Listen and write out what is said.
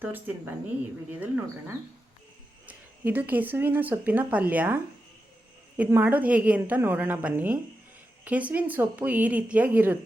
ತೋರಿಸ್ತೀನಿ ಬನ್ನಿ, ಈ ವಿಡಿಯೋದಲ್ಲಿ ನೋಡೋಣ. ಇದು ಕೆಸುವಿನ ಸೊಪ್ಪಿನ ಪಲ್ಯ. ಇದು ಮಾಡೋದು ಹೇಗೆ ಅಂತ ನೋಡೋಣ ಬನ್ನಿ. ಕೆಸುವಿನ ಸೊಪ್ಪು ಈ ರೀತಿಯಾಗಿರುತ್ತೆ.